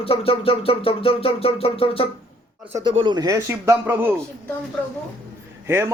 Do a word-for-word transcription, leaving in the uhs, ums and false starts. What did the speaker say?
আমার সাথে বলুন, হে শিবধাম প্রভু, শিবধাম প্রভু, হে।